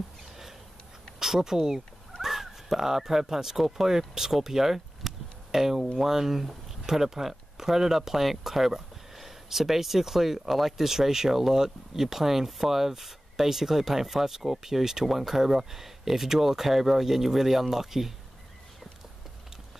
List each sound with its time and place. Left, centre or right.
1.2 s speech: centre